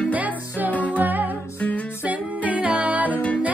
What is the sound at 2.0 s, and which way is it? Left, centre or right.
Music, right.